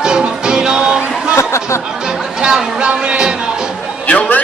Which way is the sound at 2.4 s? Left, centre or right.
Right.